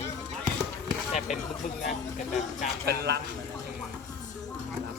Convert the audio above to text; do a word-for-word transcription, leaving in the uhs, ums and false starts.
แต่เป็นบึกๆนะเป็นแบบกล้าม เป็นล่ำ อืม